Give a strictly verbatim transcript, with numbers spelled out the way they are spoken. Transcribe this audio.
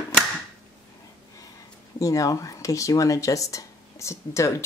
You know, in case you wanna just do,